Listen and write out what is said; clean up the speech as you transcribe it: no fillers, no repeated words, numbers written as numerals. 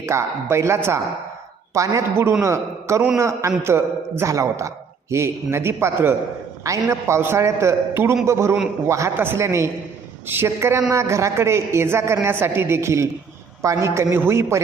एका बैलाचा पाण्यात बुडून करुण अंत झाला होता. हे नदीपात्र ऐन पावसाळ्यात तुडुंब भरून वाहत असल्याने शेतकऱ्यांना घराकडे ये जा करण्यासाठी देखील पाणी कमी होईपर्यंत.